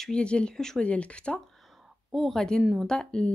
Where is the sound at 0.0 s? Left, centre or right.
Centre.